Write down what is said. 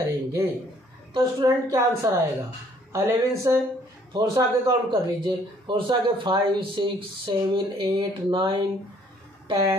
करेंगे। तो स्टूडेंट क्या आंसर आएगा? 11 से 4 से आगे काउंट कर लीजिए, 4 से आगे 5 6 7 8 9 10।